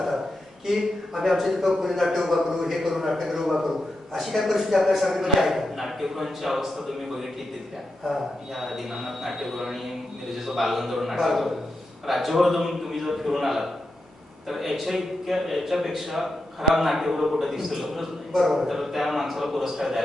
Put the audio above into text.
की आम्ही आमच्या तिथं कोणी नाट्य उभा करू, हे करू, नाट्यगृह उभा करू, अशी काय परिस्थिती आपल्या सांगलीमध्ये आहे का? नाट्यगृहांची अवस्था तुम्ही बघितली तिथल्या, या दीनानाथ नाट्यगृह आणि मिरजेचं बालगंधर्व नाट्यगृह, राज्यभर तुम्ही जर फिरून आलात तर याच्यापेक्षा खराब नाट्यगृह कुठं दिसलं तर त्या माणसाला पुरस्कार द्यायला.